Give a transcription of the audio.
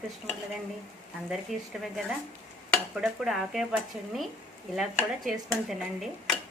ఇష్టం ఉండదండి, అందరికీ ఇష్టమే కదా. అప్పుడప్పుడు ఆవకాయ పచ్చడిని ఇలా కూడా చేసుకొని తినండి.